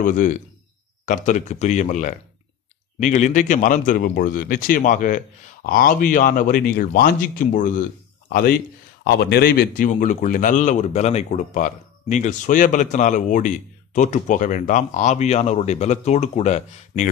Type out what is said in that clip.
வாழ்வது கர்த்தருக்கு பிரியமல்ல. நீங்கள் இன்றைக்கு மனம் திரும்பும் பொழுது நிச்சயமாக ஆவியானவரை நீங்கள் வாஞ்சிக்கும் பொழுது அதை அவர் நிறைவேற்றி உங்களுக்குள்ளே நல்ல ஒரு பலனை கொடுப்பார். நீங்கள் சுய பலத்தினால ஓடி தோற்று போக வேண்டாம். ஆவியானவருடைய பலத்தோடு கூட நீங்கள்.